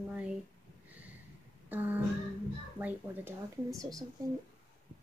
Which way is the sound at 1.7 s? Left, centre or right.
Centre.